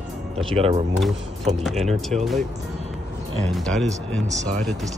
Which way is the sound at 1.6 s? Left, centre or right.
Centre.